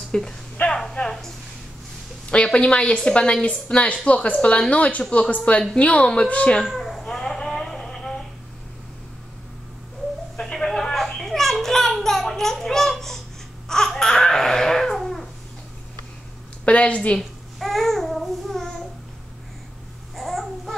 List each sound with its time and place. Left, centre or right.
0.1 s speech: centre
0.7 s a sound: centre
1.0 s speech: centre
2.3 s a woman's voice: centre
6.6 s a sound: centre
10.4 s children playing: centre
13.7 s baby cry: centre
16.6 s a sound: left
17.2 s babbling: centre
20.2 s babbling: centre